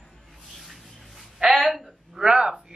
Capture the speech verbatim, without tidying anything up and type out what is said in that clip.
And graph.